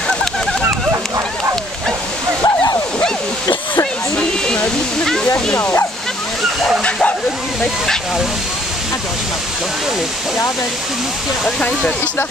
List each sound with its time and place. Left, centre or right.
2.4 s waterfall: left
5.3 s bow-wow: left
6.8 s dog: centre
11.6 s speech: left